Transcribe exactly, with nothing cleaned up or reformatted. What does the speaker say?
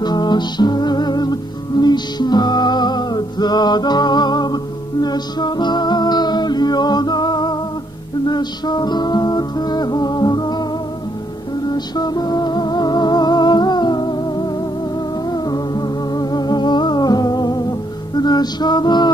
השם, נשמת אדם, נשמה עליונה, נשמה טהורה, נשמה, נשמה.